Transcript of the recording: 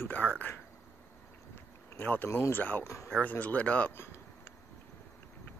Too dark. Now that the moon's out, everything's lit up.